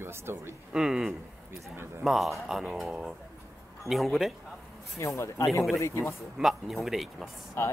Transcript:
Your story うんうん。 with me. まあ、日本語で。日本語で。あ、日本語でいきます。まあ、日本語でいきます。あ。